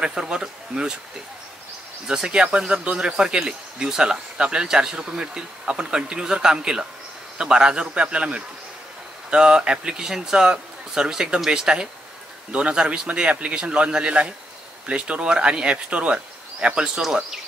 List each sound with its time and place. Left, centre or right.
0.0 s speech: centre
2.0 s speech: centre
12.4 s speech: right